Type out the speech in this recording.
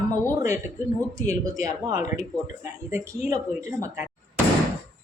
நம்ம ஊர் ரேட்டுக்கு 176 ரூபா ஆல்ரெடி போட்டிருக்கேன். இதை கீழே போயிட்டு நம்ம.